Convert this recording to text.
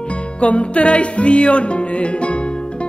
Con traiciones.